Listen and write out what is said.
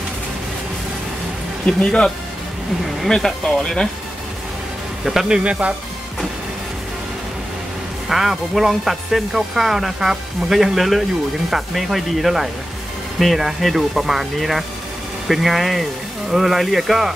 คลิปนี้ก็ ไม่ตัดต่อเลยนะ เดี๋ยวแป๊บหนึ่งนะครับ ผมก็ลองตัดเส้นคร่าวๆนะครับมันก็ยังเลอะๆอยู่ยังตัดไม่ค่อยดีเท่าไหร่นะ นี่นะให้ดูประมาณนี้นะ เป็นไง รายละเอียดก็